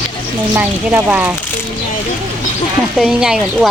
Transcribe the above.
ใหม่ๆ คือละว่า ตัวใหญ่ๆ อ้วน